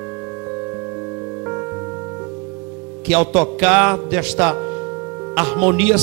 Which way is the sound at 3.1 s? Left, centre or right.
Right.